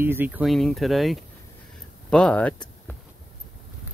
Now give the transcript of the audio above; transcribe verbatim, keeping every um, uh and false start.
Easy cleaning today, but